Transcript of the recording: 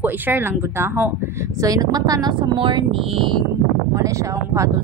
Ko i-share lang gud nako. So inagmata na sa morning, mo na siya ang buhaton.